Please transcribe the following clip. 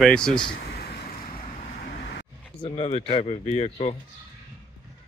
Spaces. There's another type of vehicle.